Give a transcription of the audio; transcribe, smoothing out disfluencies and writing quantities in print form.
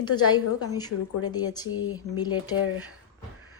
কিন্তু যাই হোক, আমি শুরু করে দিয়েছি মিলেটের।